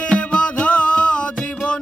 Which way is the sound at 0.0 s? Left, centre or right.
Left.